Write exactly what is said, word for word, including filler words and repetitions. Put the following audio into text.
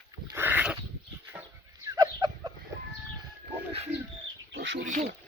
Помниш фільм про Шуріка?